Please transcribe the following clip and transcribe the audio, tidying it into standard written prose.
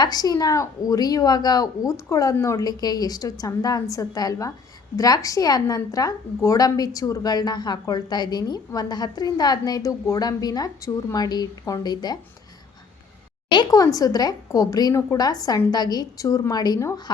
ದ್ರಾಕ್ಷಿನ ಉರಿಯುವಾಗ ಊದ್ಕೊಳ್ಳೋದು ನೋಡಲಿಕ್ಕೆ ಎಷ್ಟು ಚಂದ ಅನಿಸುತ್ತೆ ಅಲ್ವಾ? ದ್ರಾಕ್ಷಿ ಆದ ನಂತರ ಗೋಡಂಬಿ ಚೂರುಗಳನ್ನ ಹಾಕ್ಕೊಳ್ತಾ ಇದ್ದೀನಿ. ಒಂದು 10ರಿಂದ 15 ಗೋಡಂಬಿನ ಚೂರು ಮಾಡಿ ಇಟ್ಕೊಂಡಿದ್ದೆ. ಬೇಕು ಅನಿಸಿದ್ರೆ ಕೊಬ್ಬರಿನೂ ಕೂಡ ಸಣ್ಣದಾಗಿ ಚೂರು ಮಾಡಿನೂ.